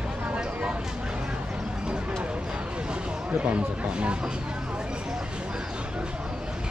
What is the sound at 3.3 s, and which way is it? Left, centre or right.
Speech, right.